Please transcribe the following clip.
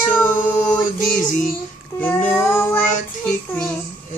So dizzy, don't know what hit me.